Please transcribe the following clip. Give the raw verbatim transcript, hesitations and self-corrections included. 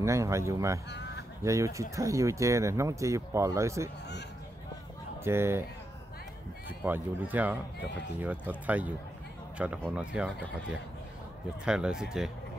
Năng phải dù mà giờ dù chỉ thấy dù chơi này nó chỉ bỏ lấy sức chơi chỉ bỏ dù đi theo cho họ thì dù tao thay dù cho được họ nó theo cho họ thì dù thay lấy sức chơi.